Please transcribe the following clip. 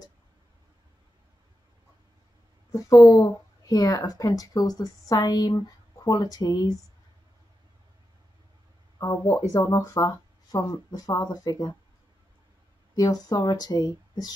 The Four here of Pentacles, the same qualities are what is on offer from the father figure. The authority, the